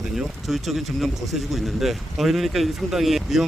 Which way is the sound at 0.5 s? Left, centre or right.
Centre.